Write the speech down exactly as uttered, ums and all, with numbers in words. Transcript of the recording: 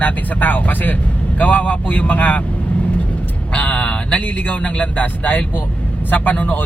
Natin sa tao kasi kawawa po yung mga ah, naliligaw ng landas dahil po sa panonood.